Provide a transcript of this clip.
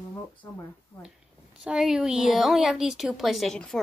Remote somewhere. Like, Sorry, we only have these two PlayStation 4.